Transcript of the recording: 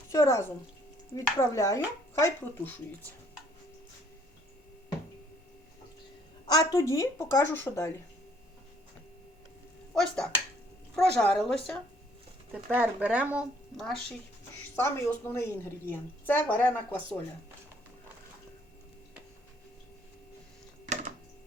Все разом відправляю, хай протушується. А тоді покажу, що далі. Ось так. Прожарилося. Тепер беремо наш самий основний інгредієнт. Це варена квасоля.